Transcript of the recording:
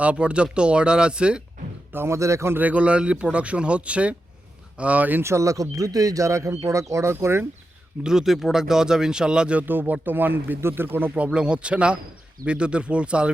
পর্যাপ্ত অর্ডার আছে। তো আমাদের এখন রেগুলারলি প্রোডাকশন হচ্ছে। ইনশাল্লাহ খুব দ্রুতই যারা এখন প্রোডাক্ট অর্ডার করেন দ্রুতই প্রোডাক্ট দেওয়া যাবে ইনশাল্লাহ। যেহেতু বর্তমান বিদ্যুতের কোনো প্রবলেম হচ্ছে না, বিদ্যুতের ফুল সার্ভিস।